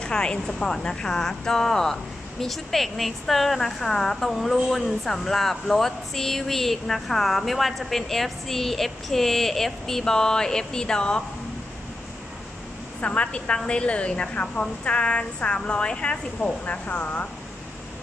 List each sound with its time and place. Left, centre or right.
0.0 s speech: centre
13.0 s a woman's voice: left